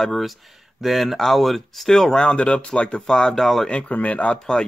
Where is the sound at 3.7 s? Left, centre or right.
Left.